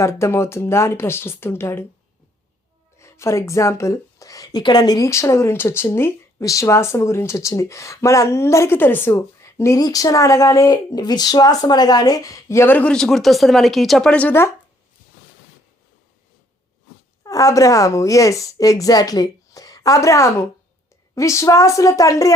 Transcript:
అర్థమవుతుందా అని ప్రశ్నిస్తుంటాడు. For example, ఇక్కడ నిరీక్షణ గురించి వచ్చింది, విశ్వాసం గురించి వచ్చింది. మనందరికీ తెలుసు, నిరీక్షణ అనగానే, విశ్వాసం అనగానే ఎవరి గురించి గుర్తొస్తుంది మనకి? చెప్పండి చూద్దాం. అబ్రహాము. Yes, exactly, Abraham విశ్వాసుల తండ్రి.